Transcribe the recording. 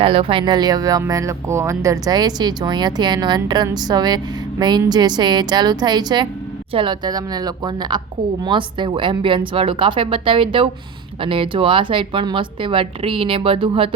ચાલો, ફાઇનલી હવે અમે લોકો અંદર જઈએ છીએ. જો, અહીંયાથી એનો એન્ટ્રન્સ હવે મેઇન જે છે એ ચાલુ થાય છે. ચાલો, તો તમને લોકોને આખું મસ્ત એવું એમ્બિયન્સવાળું કાફે બતાવી દઉં. અને જો, આ સાઈડ પણ મસ્ત એવા ટ્રી ને બધું હતું.